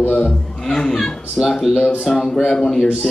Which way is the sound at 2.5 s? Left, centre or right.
Centre.